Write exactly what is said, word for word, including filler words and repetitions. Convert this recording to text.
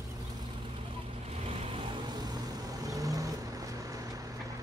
(no speech)